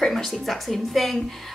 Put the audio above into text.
Pretty much the exact same thing.